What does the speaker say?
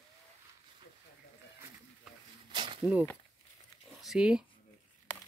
Look. See?